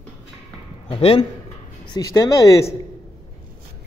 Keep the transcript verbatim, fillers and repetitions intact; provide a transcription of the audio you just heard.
Tá vendo? O sistema é esse.